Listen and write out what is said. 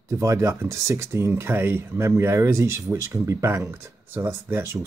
divided up into 16K memory areas, each of which can be banked. So that's the actual